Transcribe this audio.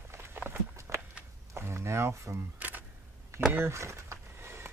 And now from here,